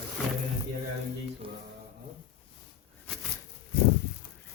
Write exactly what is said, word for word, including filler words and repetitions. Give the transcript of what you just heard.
અત્યારે અત્યારે આવી જઈશું. હા.